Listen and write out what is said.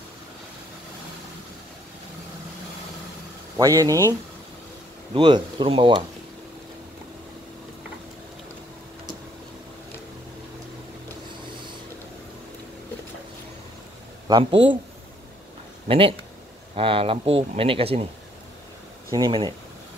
Wire ni dua turun bawah. Lampu magnet. Lampu magnet kat sini. Sini magnet.